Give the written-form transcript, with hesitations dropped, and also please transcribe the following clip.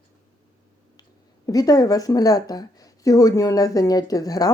Вітаю вас, малята! Сьогодні у нас заняття з грамоти.